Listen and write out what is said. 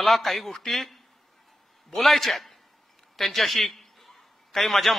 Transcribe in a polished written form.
मला काही गोष्टी बोलायच्या आहेत त्यांच्याशी, काही माझ्या.